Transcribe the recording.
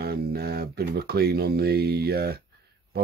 And a bit of a clean on the.